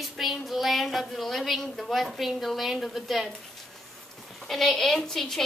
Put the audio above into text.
East being the land of the living, the west being the land of the dead. And ANC.